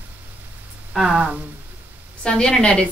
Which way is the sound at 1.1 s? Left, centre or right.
Right.